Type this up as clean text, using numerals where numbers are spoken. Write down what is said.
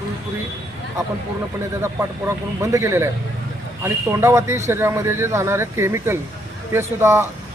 पूर्वी आपण पूर्णपणे त्याचा पाठपुरावा करून बंद केलेला आहे आणि तोंडावाती शरीरामध्ये जे जाणारे केमिकल ते सुद्धा.